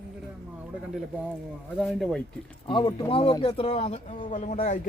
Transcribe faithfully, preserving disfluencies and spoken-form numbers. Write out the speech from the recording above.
അവിടെ കണ്ടില്ല, അപ്പൊ അതാണ് അതിന്റെ വൈറ്റ്. ആ ഒട്ടുമാവൊക്കെ എത്ര കൊല്ലം കൊണ്ടാ?